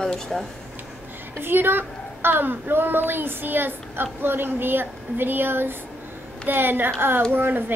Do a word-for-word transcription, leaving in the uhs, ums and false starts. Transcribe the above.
Other stuff. If you don't um normally see us uploading videos, then uh, we're on a vacation.